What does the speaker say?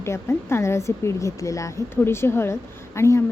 आपण तांदळाचे पीठ घेतलेलं आहे, थोडीशी हळद आणि ह्यामध्ये.